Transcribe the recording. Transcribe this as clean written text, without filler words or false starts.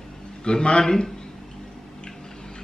Good morning.